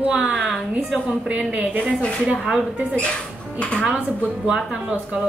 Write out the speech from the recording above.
Uang, nia seidauk komprende. Jadi hanesan orsida halo buat hanesan ita halo hanesan buat-buatan loos. Kalau